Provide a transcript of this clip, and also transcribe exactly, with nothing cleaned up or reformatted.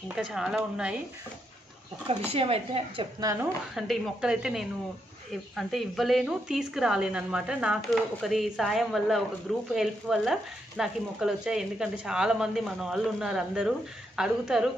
ఇంకా చాలా ఉన్నాయి. ఒక్క విషయం అయితే చెప్తున్నాను, అంటే ఈ మొక్కలైతే నేను అంటే ఇవ్వలేను, తీసుకురాలేను అనమాట. నాకు ఒకరి సాయం వల్ల, ఒక గ్రూప్ హెల్ప్ వల్ల నాకు ఈ మొక్కలు వచ్చాయి. ఎందుకంటే చాలామంది మన వాళ్ళు ఉన్నారు, అందరూ అడుగుతారు.